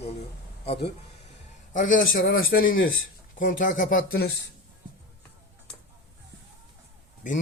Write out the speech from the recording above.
Oluyor adı. Arkadaşlar, araçtan indiniz. Kontağı kapattınız.